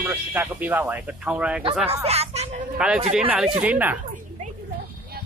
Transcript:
र सीताको विवाह भएको ठाउँ रहेको छ। काले छिटो हिँड्न, अलिक छिटो हिँड्न।